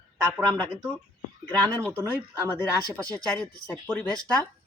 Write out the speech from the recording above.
তারপর আমরা কিন্তু গ্রামের মতনই আমাদের আশেপাশে চারিদিক পরিবেশটা।